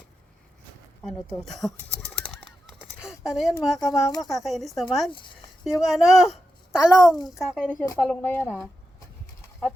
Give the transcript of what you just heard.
Ano to? Ano yan mga kamama? Kakainis naman. Yung ano, talong. Kakainis yung talong na yan ha. At